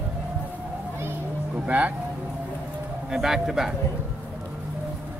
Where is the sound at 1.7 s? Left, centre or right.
Centre.